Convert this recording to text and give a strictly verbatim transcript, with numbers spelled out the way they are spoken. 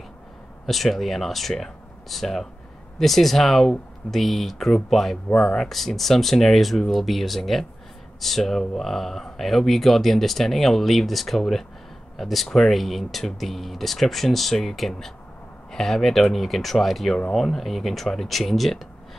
Australia and Austria. So this is how the group by works. In some scenarios we will be using it. So, uh, I hope you got the understanding. I will leave this code, uh, this query into the description so you can have it, or you can try it your own and you can try to change it.